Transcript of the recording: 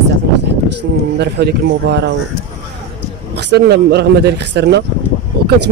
باش نربحوا ديك المباراة وخسرنا، رغم ذلك خسرنا. وكانت.